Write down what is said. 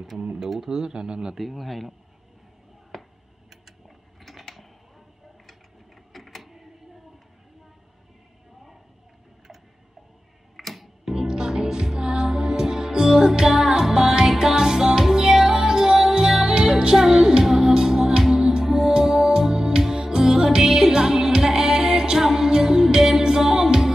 Đủ thứ rồi nên là tiếng nó hay lắm. Tại sao ưa ca bài ca sầu nhớ, ưa ngắm trăng mờ hoàng hôn, ưa đi lặng lẽ trong những đêm gió mưa.